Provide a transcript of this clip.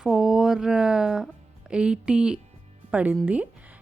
480 పడింది.